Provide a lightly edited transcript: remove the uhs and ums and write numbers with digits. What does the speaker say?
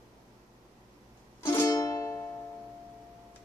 (no speech)